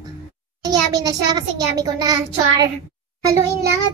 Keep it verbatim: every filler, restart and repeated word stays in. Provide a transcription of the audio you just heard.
Yummy na siya kasi yummy ko na. Char. Haluin lang at